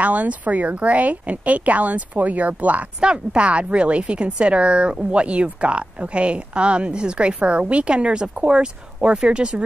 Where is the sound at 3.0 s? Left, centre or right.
Right.